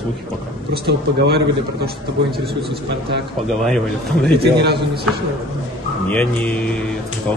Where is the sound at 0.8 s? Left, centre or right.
Right.